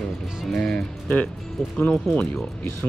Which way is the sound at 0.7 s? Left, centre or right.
Left.